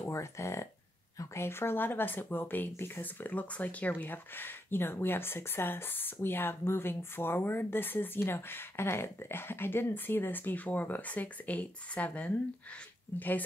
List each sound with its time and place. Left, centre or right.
0.0 s speech: left
1.4 s speech: left; by 12.4 s centre